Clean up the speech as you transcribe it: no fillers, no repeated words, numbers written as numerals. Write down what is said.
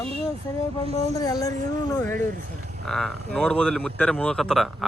ನಮ್ದು ಸರಿಯಾಗಿ ಬಂದು ಅಂದ್ರೆ ಎಲ್ಲರಿಗೂ ನಾವು ಹೇಳಿವ್ರಿ ಸರ್. ನೋಡ್ಬೋದು ಇಲ್ಲಿ ಮುತ್ಯಾರೆ ಮುಳುಗಕತ್ತಾರ.